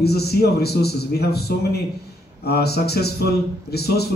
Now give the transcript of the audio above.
Is a sea of resources. We have so many successful, resourceful.